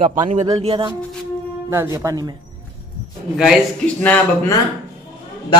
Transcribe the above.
का पानी बदल दिया था, डाल दिया पानी में। गाइस कृष्णा अब अपना।